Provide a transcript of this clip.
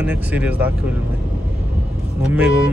एक सिरीज दाखवेल मी. घुम्मे.